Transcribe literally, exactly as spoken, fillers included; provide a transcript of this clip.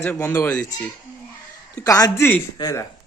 বন্ধ করে দিচ্ছি। তুই কাঁদছিস? হ্যাঁ।